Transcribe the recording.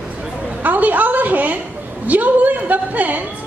On the other hand, using the plant.